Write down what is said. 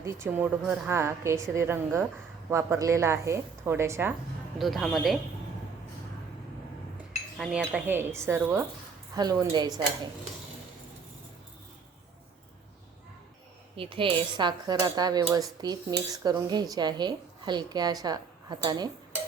चिमूटभर हा केशरी रंग वापरलेला आहे थोड्याशा दुधामध्ये. आणि आता हे सर्व हलवून द्यायचं आहे. इथे साखर आता व्यवस्थित मिक्स करून घ्यायची आहे हलक्या अशा हाताने.